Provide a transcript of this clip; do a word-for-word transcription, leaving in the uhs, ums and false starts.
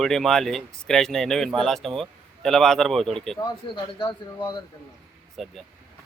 गोल्डी माल आहे, स्क्रॅच नाही, नवीन माल असल्यामुळं त्याला बाजारभाव आहे थोडक्यात. चारशे साडेचारशे रुपये बाजार आहे त्यांना. सध्या.